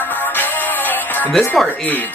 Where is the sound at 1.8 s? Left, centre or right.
Left.